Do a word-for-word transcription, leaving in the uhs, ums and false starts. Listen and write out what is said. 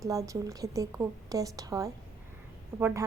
পাতলা ঝোল খেতে খুব টেস্ট হয়। তারপর।